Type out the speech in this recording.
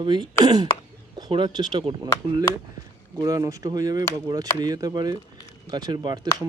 খোঁড়ার চেষ্টা করবো না, খুললে গোড়া নষ্ট হয়ে যাবে বা গোড়া ছিঁড়ে যেতে পারে, গাছের বাড়তে।